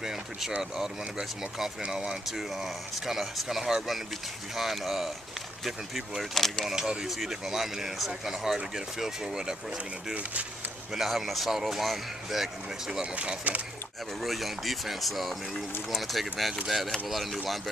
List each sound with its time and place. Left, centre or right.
0.0 s speech: centre
1.9 s speech: centre
6.3 s speech: centre
6.6 s speech: centre
10.9 s speech: centre
13.1 s speech: right
14.2 s speech: centre